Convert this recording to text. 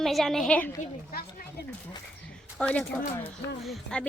में जाने हैं। और देखो, अभी।